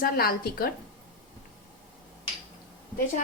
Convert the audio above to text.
लाल तिखट. त्याच्या.